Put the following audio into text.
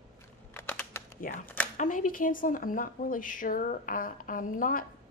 Yeah, I may be canceling. I'm not really sure. I'm not.